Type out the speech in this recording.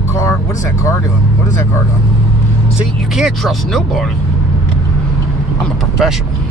Car. What is that car doing? What is that car doing? See, you can't trust nobody. I'm a professional.